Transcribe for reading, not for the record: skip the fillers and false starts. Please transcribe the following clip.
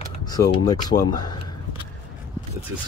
So next one, it is.